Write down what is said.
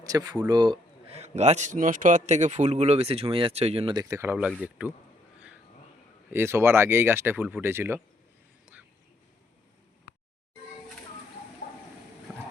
ফুলও গাছ নষ্ট হওয়ার থেকে ফুলগুলো বেশি ঝুমে যাচ্ছে, ওই জন্য দেখতে খারাপ লাগছে একটু। এ সবার আগে এই গাছটায় ফুল ফুটেছিল।